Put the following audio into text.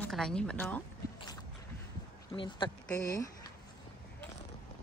កន្លែងនេះម្ដងមានទឹកគេ។